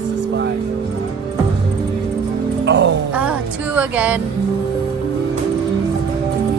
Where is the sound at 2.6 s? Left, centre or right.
Right.